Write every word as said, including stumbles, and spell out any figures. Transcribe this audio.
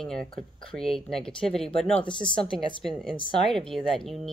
and it could create negativity. But no, this is something that's been inside of you that you need.